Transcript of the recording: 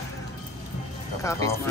Coffee's